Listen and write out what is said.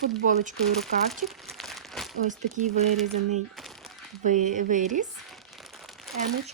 Футболочкою рукавчик. Ось такий вирізаний виріз. Емочка.